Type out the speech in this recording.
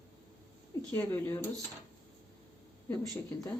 İkiye bölüyoruz ve bu şekilde.